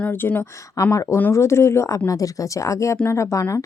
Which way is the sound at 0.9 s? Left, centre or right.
Left.